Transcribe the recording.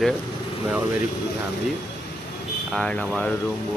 मैं और मेरी पूरी फैमिली एंड हमारा रूम।